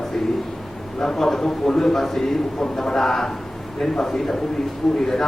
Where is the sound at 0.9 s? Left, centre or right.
Centre.